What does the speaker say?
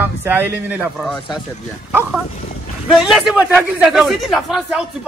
Ça a éliminé la France. Oh, ça c'est bien. Mais laissez-moi tranquille, ça. Mais j'ai dit la France, c'est out.